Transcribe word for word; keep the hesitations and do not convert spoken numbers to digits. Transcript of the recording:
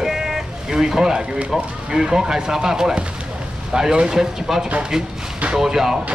牛鱼箍来，牛鱼箍，牛鱼箍开三百箍来，来鱿鱼签一包一公斤，多少？